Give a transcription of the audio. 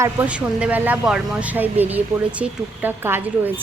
তারপর সন্ধেবেলা বরমশাই বেরিয়ে পড়েছে, টুকটাক কাজ রয়েছে।